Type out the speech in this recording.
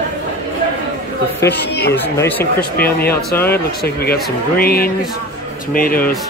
The fish is nice and crispy on the outside. Looks like we got some greens, tomatoes,